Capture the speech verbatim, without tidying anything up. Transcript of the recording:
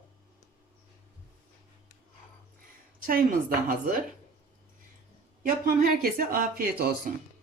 Çayımız da hazır. Yapan herkese afiyet olsun.